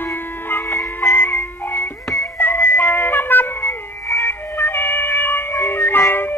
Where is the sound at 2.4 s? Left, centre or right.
Left.